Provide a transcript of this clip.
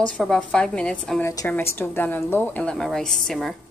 For about 5 minutes, I'm going to turn my stove down on low and let my rice simmer.